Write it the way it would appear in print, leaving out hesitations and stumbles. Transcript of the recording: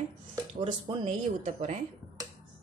ஒரு ஸ்பூன் நெய் ஊற்ற போகிறேன்.